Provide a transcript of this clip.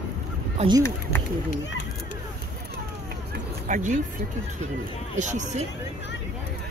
Are you kidding me? Are you freaking kidding me? Is she sick?